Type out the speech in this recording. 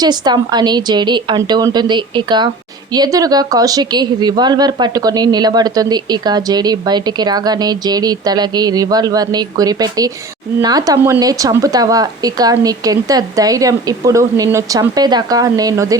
చేస్తాం అని జేడి అంటూ ఉంటుంది. ఇక ఎదురుగా కౌశికి రివాల్వర్ పట్టుకొని నిలబడుతుంది. ఇక జేడి బయటికి రాగానే జేడి తలకి రివాల్వర్ని గురిపెట్టి, నా తమ్ముణ్ణి చంపుతావా? ఇక నీకెంత ధైర్యం? ఇప్పుడు నిన్ను చంపేదాకా నేను.